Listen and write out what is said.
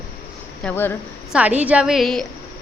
त्यावर साडी ज्यावेळी.